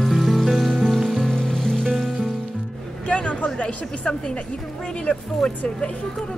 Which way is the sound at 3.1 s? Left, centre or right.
Left.